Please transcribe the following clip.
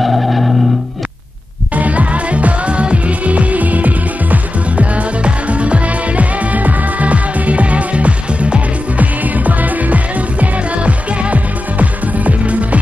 El arco iris flotando en el aire, escribo en el cielo que.